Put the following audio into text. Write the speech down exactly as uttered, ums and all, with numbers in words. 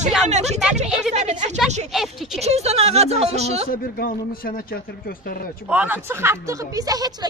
Mənim evimin içində ev tikir. iki yüz dənə ağac almışıq. Hansısa bir qanuni sənəd gətirib göstərirlər ki, onun çıxartdığı bizə heç nə.